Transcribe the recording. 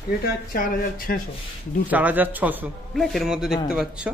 এটা 4600, দুটো। 4600 ব্ল্যাকের মধ্যে দেখতে পাচ্ছ।